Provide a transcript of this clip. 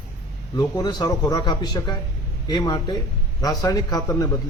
લોકોને સારો ખોરાક આપી શકાય એ માટે રાસાયણિક ખાતરને બદલે.